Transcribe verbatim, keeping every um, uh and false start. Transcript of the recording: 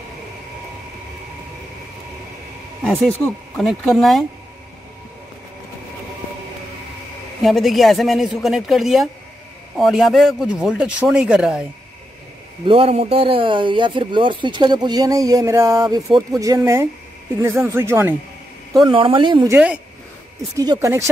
ऐसे इसको कनेक्ट करना है। यहाँ पे देखिए ऐसे मैंने इसको कनेक्ट कर दिया और यहाँ पे कुछ वोल्टेज शो नहीं कर रहा है। ब्लोअर मोटर या फिर ब्लोअर स्विच का जो पोजीशन है ये मेरा अभी फोर्थ पोजीशन में है, ignition switch on है। तो नॉर्मली मुझे इसकी जो कनेक्शन।